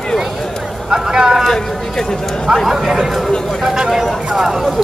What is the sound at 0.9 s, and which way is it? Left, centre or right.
Speech, centre.